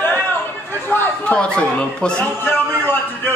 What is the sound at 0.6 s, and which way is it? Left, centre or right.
A man's voice, left.